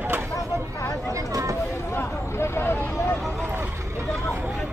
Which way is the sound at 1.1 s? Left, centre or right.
Right.